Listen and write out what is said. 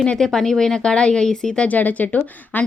నేనైతే పని పోయిన కాడ ఇక ఈ సీత జడ చెట్టు అంటే.